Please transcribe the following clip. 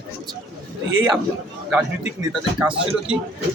এই রাজনৈতিক নেতাদের কাজ ছিল কি?